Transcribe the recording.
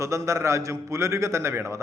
സ്വതന്ത്ര രാജ്യം പുലരുക തന്നെ വേണം.